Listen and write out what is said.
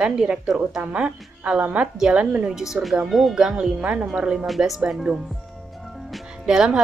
Direktur Utama, alamat Jalan Menuju Surgamu, Gang 5, Nomor 15, Bandung. Dalam hal